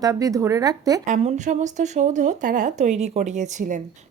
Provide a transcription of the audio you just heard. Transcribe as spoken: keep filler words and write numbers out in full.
শতাব্দী ধরে রাখতে এমন সমস্ত সৌধ তারা তৈরি করিয়েছিলেন।